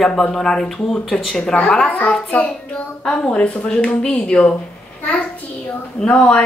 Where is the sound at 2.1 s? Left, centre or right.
Left.